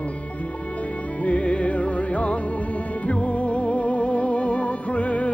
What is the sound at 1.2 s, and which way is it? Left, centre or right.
Music, left.